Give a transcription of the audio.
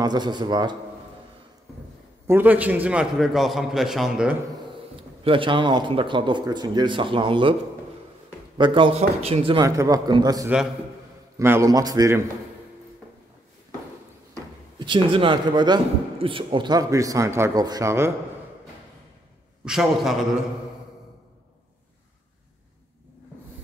Kanalizasiyası var. Burada ikinci mərtəbəyə qalxan pləkandır. Pləkanın altında kladovka üçün yer saxlanılıb və qalxaq ikinci mərtəbə haqqında sizə məlumat verim. İkinci mərtəbədə 3 otaq, bir sanitar qovşağı, uşaq otağıdır.